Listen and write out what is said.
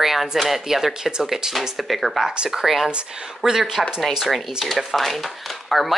Crayons in it. The other kids will get to use the bigger box of crayons where they're kept nicer and easier to find. Our